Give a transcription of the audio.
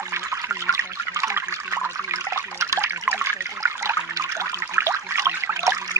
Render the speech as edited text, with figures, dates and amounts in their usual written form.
The Mark Twain Fresh Healthy Juicy Hygienic Pure and pleasantly fragranced vagina and complete existence shall have a